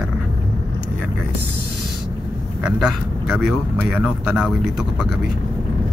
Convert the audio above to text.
Ayan guys. Ganda. Gabi oh, may ano, tanawin dito kapag gabi.